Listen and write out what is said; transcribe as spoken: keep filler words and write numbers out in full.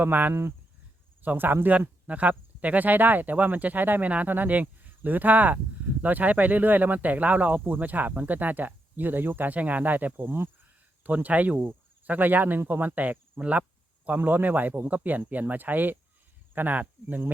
ประมาณ สองสาม เดือนนะครับ แต่ก็ใช้ได้แต่ว่ามันจะใช้ได้ไม่นานเท่านั้นเอง หรือถ้าเราใช้ไปเรื่อยๆ แล้วมันแตกร้าวเราเอาปูนมาฉาบมันก็น่าจะยืดอายุการใช้งานได้ แต่ผม ทนใช้อยู่สักระยะหนึ่งพอมันแตกมันรับความร้อนไม่ไหว ผมก็เปลี่ยนเปลี่ยนมาใช้ ขนาดหนึ่ง